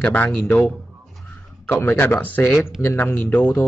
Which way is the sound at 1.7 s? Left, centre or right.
Left.